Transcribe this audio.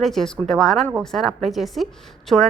చేసుకుంటే వారానికి ఒకసారి అప్లై చేసి చూడండి.